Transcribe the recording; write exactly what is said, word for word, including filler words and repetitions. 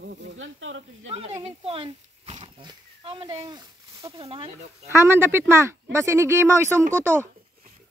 Naglantaw ra to dyan. Haman dahil kuan. Haman dahil tutunahan. Haman dapit ma. Basin ni Gimaw isum ko to.